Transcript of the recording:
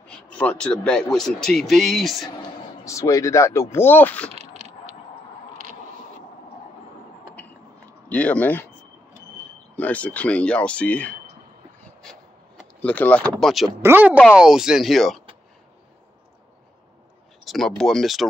Front to the back with some TVs. Sueded out the wolf. Yeah, man. Nice and clean. Y'all see it. Looking like a bunch of blue balls in here. It's my boy, Mr.